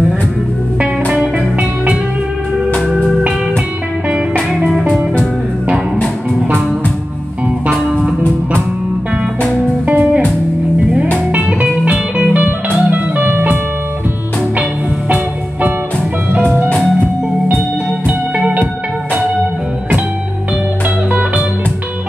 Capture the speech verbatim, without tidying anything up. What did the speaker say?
(no speech)